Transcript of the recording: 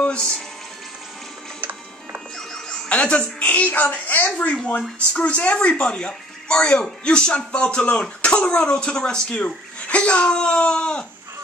And that does 8 on everyone! Screws everybody up! Mario, you shan't fall alone! Kolorado to the rescue! Hiya!